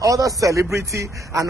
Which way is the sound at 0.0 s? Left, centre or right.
Right.